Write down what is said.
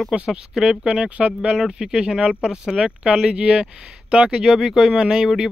को सब्सक्राइब करने के साथ bell notification all पर सेलेक्ट कर लीजिए ताकि जो भी कोई मैं नई वीडियो।